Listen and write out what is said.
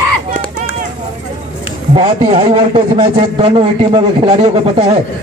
बहुत ही high voltage match है, दोनों ही टीमों के खिलाड़ियों को पता है।